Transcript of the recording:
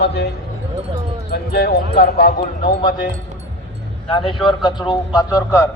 मध्ये, संजय ओंकार बागुल 9 मध्ये, ज्ञानेश्वर कचरू पाचोरकर.